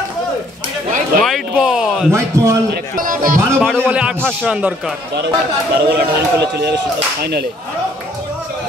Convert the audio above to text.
White ball. White ball. 12 বলে 28 run দরকার। 12 বল 28 run করলে চলে যাবে ফাইনালে।